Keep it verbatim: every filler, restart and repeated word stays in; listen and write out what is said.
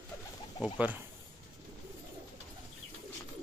ऊपर।